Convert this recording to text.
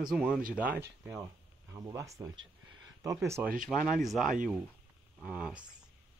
Um ano de idade, né, ó, ramou bastante. Então, pessoal, a gente vai analisar aí as